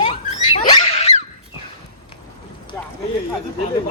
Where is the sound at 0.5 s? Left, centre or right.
Left.